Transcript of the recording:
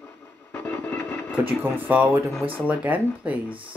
Could you come forward and whistle again, please?